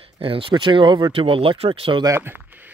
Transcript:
And switching over to electric so that